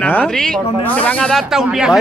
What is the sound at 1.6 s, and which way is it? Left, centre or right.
Speech, centre.